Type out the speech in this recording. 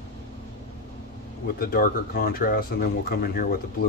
With the darker contrast, and then we'll come in here with the blue.